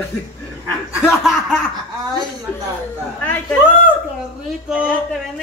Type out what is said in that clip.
Ay, tata. Ay, ¡Qué rico!